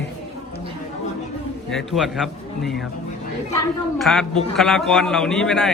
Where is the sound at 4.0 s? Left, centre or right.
Centre.